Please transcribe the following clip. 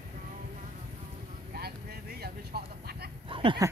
ការនេះយ៉ាវាឆក់ទៅបាត់។